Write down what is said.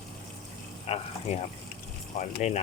อ่ะนี่ครับ พอได้น้ำ